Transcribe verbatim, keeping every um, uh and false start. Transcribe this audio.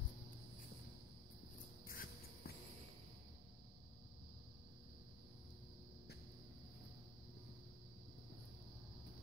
(no speech)